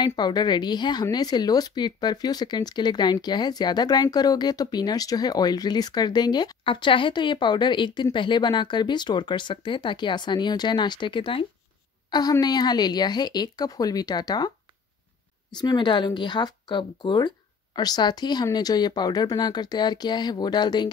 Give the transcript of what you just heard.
Powder ready है। हमने इसे लो स्पीड पर फ्यू सेकंड्स के लिए ग्राइंड किया है। ज़्यादा ग्राइंड करोगे तो पीनट्स जो है ऑयल रिलीज कर देंगे। आप चाहे तो ये पाउडर एक दिन पहले बनाकर भी स्टोर कर सकते हैं ताकि आसानी हो जाए नाश्ते के टाइम। अब हमने यहाँ ले लिया है 1 cup whole wheat आटा। इसमें मैं डालूंगी हाफ कप गुड़ और साथ ही हमने जो ये पाउडर बनाकर तैयार किया है वो डाल देंगे।